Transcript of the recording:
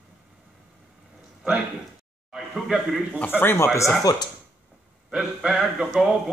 Thank you. My two deputies will A frame up is afoot. This bag of gold.